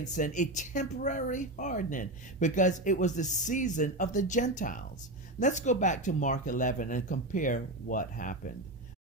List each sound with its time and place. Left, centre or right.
0.0 s a woman's voice: left